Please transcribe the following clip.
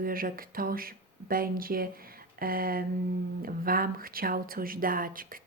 Że ktoś będzie Wam chciał coś dać.